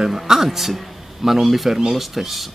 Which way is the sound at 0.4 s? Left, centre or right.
Centre.